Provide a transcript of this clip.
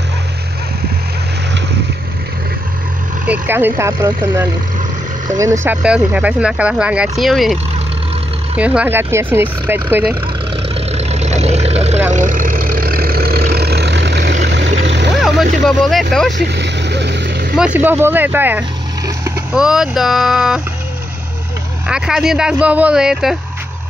O que Carlinhos tá aprontando ali? Tô vendo o chapéuzinho, tá parecendo aquelas largatinhas, minha gente. Tem umas largatinhas assim nesses pés de coisa aí. Cadê? Deixa eu procurar uma. Ué, um monte de borboleta, oxe. Um monte de borboleta, olha. Ô, dó. A casinha das borboletas.